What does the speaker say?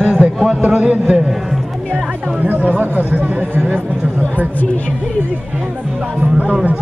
Es de cuatro dientes. En esta vaca se tiene que ver muchos aspectos. Sobre todo la